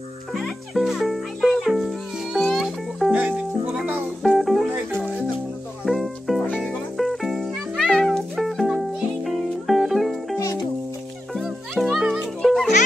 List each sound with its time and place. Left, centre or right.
0.3 s music: centre
3.1 s music: right
4.2 s music: centre
4.6 s music: right
5.9 s music: centre
11.8 s music: centre